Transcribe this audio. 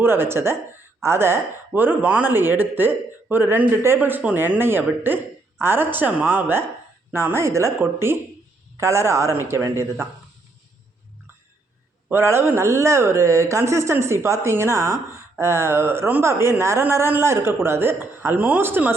ஊற வச்சதை அதை ஒரு வாணலி எடுத்து ஒரு 2 டேபிள் ஸ்பூன் எண்ணெயை விட்டு அரைச்ச மாவை நாம் இதில் கொட்டி கலர ஆரம்பிக்க வேண்டியது தான். ஓரளவு நல்ல ஒரு கன்சிஸ்டன்சி பார்த்திங்கன்னா ரொம்ப அப்படியே நர நரன்லாம் இருக்கக்கூடாது. ஆல்மோஸ்ட்.